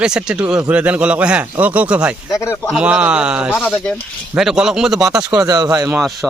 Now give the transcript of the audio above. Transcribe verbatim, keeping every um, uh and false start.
এই সাইডটা একটু ঘুরে দেন গলা। হ্যাঁ, ওকে ওকে ভাই। দেখেন এর পা গুলা দেখেন, মাস। মাথা দেখেন। ভাই, এটা গলার মধ্যে বাতাস করা যাবে ভাই, মাস।